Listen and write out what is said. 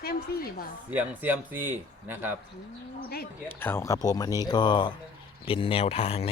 เซียมซี่บ่ เสียงเซียมซีนะครับ โอ้ได้ เอาครับผมอันนี้ก็เป็นแนวทาง